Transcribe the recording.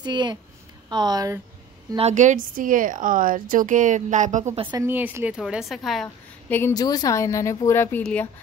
दिए और नगेट्स दिए, और जो कि लाइबा को पसंद नहीं है इसलिए थोड़ा सा खाया, लेकिन जूस हाँ इन्होंने पूरा पी लिया।